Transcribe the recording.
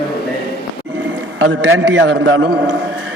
அது டேண்டியாக இருந்தாலும்.